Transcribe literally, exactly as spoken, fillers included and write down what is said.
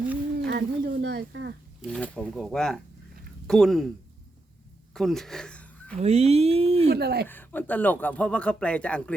อ่านให้ดูหน่อยค่ะ นะครับผมก็บอกว่า คุณ คุณ เฮ้ย คุณอะไร มันตลกอ่ะเพราะว่าเขาแปลจากอังกฤษ